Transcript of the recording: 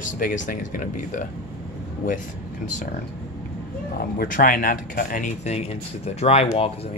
The biggest thing is going to be the width concern. We're trying not to cut anything into the drywall because